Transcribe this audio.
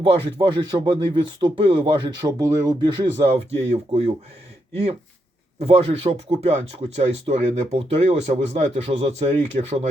Важить, щоб вони відступили, важить, щоб були рубежі за Авдіївкою. І важить, щоб в Куп'янську ця історія не повторилася. Ви знаєте, що за цей рік, якщо на